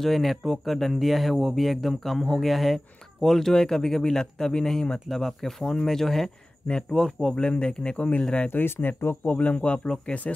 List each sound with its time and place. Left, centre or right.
0.0 s a man's voice: centre; by 8.2 s left
8.5 s speech: left
9.2 s speech: left